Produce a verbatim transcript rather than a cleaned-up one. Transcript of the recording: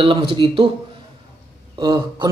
Dalam masjid itu uh,